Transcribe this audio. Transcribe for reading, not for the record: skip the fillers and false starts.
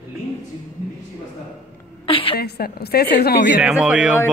Ustedes se han movido. Se ha movido un